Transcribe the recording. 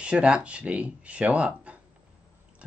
Should actually show up.